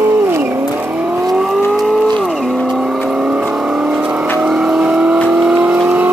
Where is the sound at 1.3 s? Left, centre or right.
Centre.